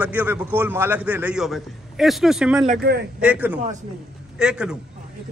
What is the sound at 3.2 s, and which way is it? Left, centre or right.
A man's voice, centre.